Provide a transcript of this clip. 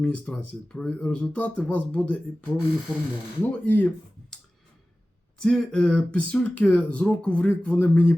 Адміністрації. Про результати вас буде і проінформовано. Ну і ці пісюльки з року в рік вони мені.